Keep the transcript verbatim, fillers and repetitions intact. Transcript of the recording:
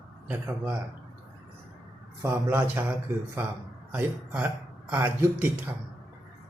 นะครับว่า ความล่าช้าคือความอาอาอายุติธรรม